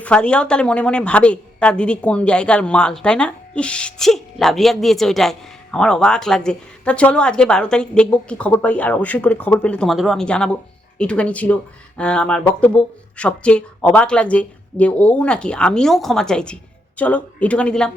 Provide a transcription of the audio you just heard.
ফারিয়াও তাহলে মনে মনে ভাবে তার দিদি কোন জায়গার মাল, তাই না? ইস ছি, লাভরিয়াক দিয়েছে ওইটায়, আমার অবাক লাগছে। তা চলো আজকে 12 তারিখ দেখবো কি খবর পাই, আর অবশ্যই করে খবর পেলে তোমাদেরও আমি জানাবো। এইটুখানি ছিল আমার বক্তব্য। সবচেয়ে অবাক লাগছে যে ও নাকি আমিও ক্ষমা চাইছি। চলো এইটুখানি দিলাম।